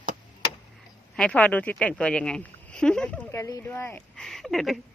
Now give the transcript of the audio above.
ให้พ่อดูที่แต่งตัวยังไง ให้คุณแกลลี่ด้วย เดี๋ยวดู